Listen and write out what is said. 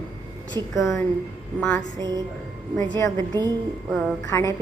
Chicken, मासे, म्हणजे अगदी.